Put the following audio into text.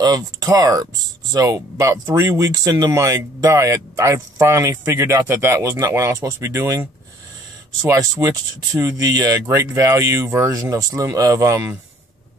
Of carbs. So about 3 weeks into my diet, I finally figured out that that was not what I was supposed to be doing. So I switched to the Great Value version of.